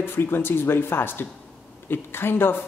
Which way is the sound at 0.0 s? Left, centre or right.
Left.